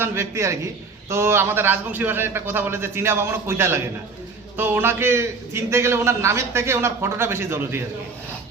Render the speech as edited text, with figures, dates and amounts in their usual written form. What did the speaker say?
ব্যক্তি আর কি। তো আমাদের রাজবংশী ভাষায় একটা কথা বলে যে চীনা বামনও কইতা লাগে না। তো ওনাকে চিনতে গেলে ওনার নামের থেকে ওনার ফটোটা বেশি জরুরি আর কি।